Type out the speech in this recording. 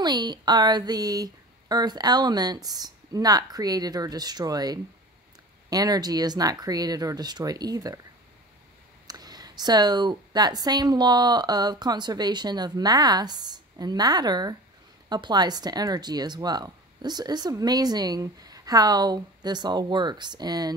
Only are the earth elements not created or destroyed, energy is not created or destroyed either. So that same law of conservation of mass and matter applies to energy as well. This is amazing how this all works in